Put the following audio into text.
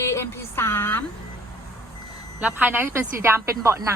MP3 แล้วภายในเป็นสีดำเป็นเบาะหนัง